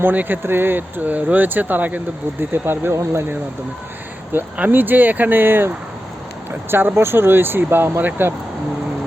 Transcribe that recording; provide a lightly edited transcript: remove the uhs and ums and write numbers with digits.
ক্ষেত্রে রয়েছে, তারা কিন্তু ভোট দিতে পারবে অনলাইনের মাধ্যমে। তো আমি যে এখানে 4 বছর রয়েছি বা আমার একটা